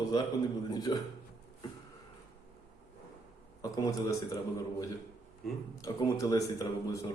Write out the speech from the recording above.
Зверху не буде нічого. А кому ти лисий треба на роботі? М? А кому ти лисий треба будеш на